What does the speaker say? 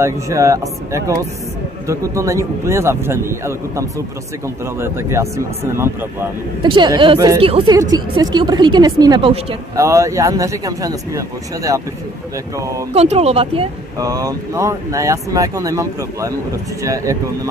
Takže jako dokud to není úplně zavřený a dokud tam jsou prostě kontroly, tak já s tím asi nemám problém. Takže syrský uprchlíky nesmíme pouštět. Já neříkám, že nesmíme pouštět, já bych jako... Kontrolovat je? No ne, já s tím jako nemám problém, určitě jako nemám.